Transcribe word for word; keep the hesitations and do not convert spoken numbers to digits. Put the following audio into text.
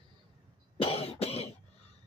(no speech)